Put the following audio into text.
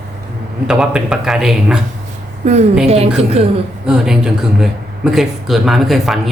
อืมแต่ว่าเป็นปากกาแดงนะ แดง แดง จึงครึ่ง ครึ่ง เออแดงจึงครึ่งเลย ไม่เคยเกิดมาไม่เคยฝัน